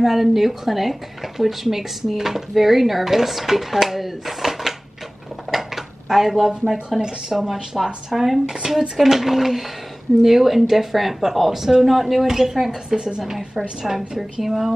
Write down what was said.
I'm at a new clinic, which makes me very nervous because I loved my clinic so much last time. So it's gonna be new and different, but also not new and different because this isn't my first time through chemo.